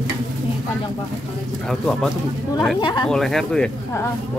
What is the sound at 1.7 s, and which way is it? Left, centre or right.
Speech, centre.